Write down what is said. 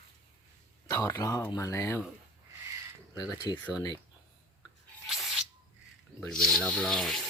ถอดล้อออกมาแล้ว แล้วก็ฉีดโซนิก บริเวณรอบๆ